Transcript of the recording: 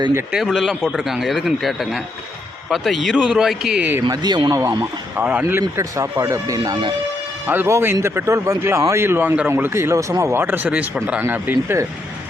இங்கே டேபிள் எல்லாம் போட்டிருக்காங்க, எதுக்குன்னு கேட்டேங்க. பார்த்தா 20 ரூபாய்க்கு மதிய உணவாமா, அன்லிமிட்டெட் சாப்பாடு அப்படின்னாங்க. அது போக இந்த பெட்ரோல் பங்க்கில் ஆயில் வாங்குறவங்களுக்கு இலவசமாக வாட்டர் சர்வீஸ் பண்ணுறாங்க அப்படின்ட்டு.